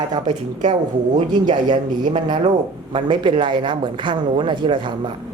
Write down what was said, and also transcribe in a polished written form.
จะไปถึงแก้วหูยิ่งใหญ่อย่าหนีมันนะลูกมันไม่เป็นไรนะเหมือนข้างนู้นนะที่เราทำอ่ะ